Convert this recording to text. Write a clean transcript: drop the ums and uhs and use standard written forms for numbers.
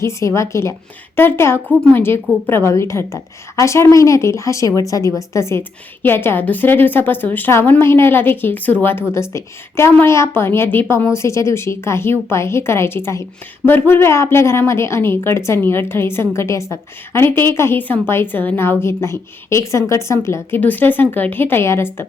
सेवा केल्या तर त्या खूप म्हणजे खूप प्रभावी ठरतात. आषाढ महिन्यातील हा शेवटचा दिवस, तसेच याच्या दुसऱ्या दिवसापासून श्रावण महिन्याला देखील सुरुवात होत असते. त्यामुळे आपण या दीप अमावस्येच्या दिवशी काही उपाय हे करायचेच आहे. भरपूर वेळा आपल्या घरामध्ये अनेक अडचणी, अडथळे, संकटे असतात आणि ते काही संपायचं नाव घेत नाही. एक संकट संपलं की दुसरं संकट हे तयार असतं.